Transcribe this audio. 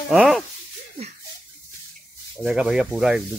हाँ? देखा भैया, पूरा एक।